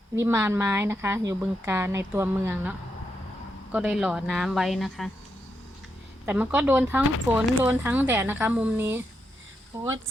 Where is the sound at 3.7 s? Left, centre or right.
Centre.